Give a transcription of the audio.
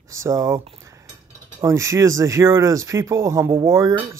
So, Aun'Shi is the hero to his people, humble warrior.